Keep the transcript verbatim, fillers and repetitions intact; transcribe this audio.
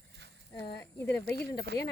இதில் வெயில்ன்றபடியாக.